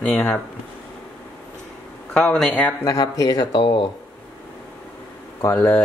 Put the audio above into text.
นี่ครับ เข้าในแอปนะครับ Play Store ก่อนเลย